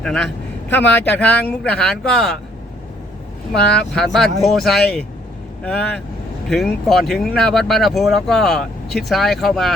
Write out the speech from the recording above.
นะถ้ามาจากทางมุกดาหารก็ มาผ่านบ้านโพไซ นะถึงก่อนถึงหน้าวัดบ้านนาโพแล้วก็ชิดซ้ายเข้ามา